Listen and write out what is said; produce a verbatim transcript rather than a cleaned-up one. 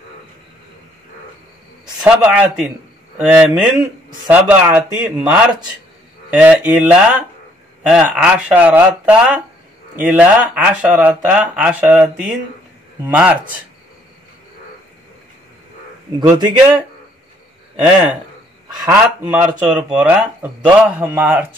সাবআতিন মিন সাবআতি March ইলা আশারাতা ইলা আশারাতা আশারাতিন March. গতিকে সাত মাৰ্চৰ পৰা দহ মাৰ্চ।